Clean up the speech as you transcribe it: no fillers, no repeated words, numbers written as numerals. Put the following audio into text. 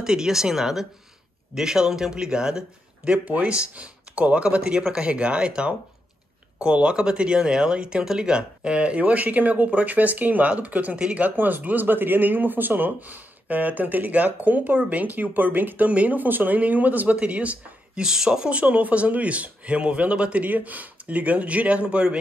Bateria sem nada, deixa ela um tempo ligada, depois coloca a bateria para carregar e tal, coloca a bateria nela e tenta ligar. Eu achei que a minha GoPro tivesse queimado, porque eu tentei ligar com as duas baterias, nenhuma funcionou. Tentei ligar com o powerbank e o powerbank também não funcionou em nenhuma das baterias e só funcionou fazendo isso, removendo a bateria, ligando direto no powerbank.